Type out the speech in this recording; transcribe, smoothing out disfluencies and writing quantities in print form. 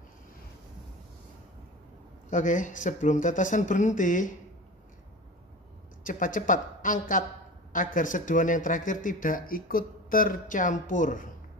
Oke, sebelum tetesan berhenti, cepat-cepat angkat agar seduhan yang terakhir tidak ikut tercampur.